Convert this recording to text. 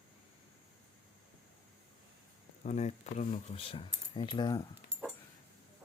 অনেক পুরনো খোসা এগুলা।